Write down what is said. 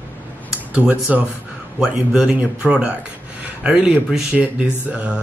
Towards of what you're building your product. I really appreciate this.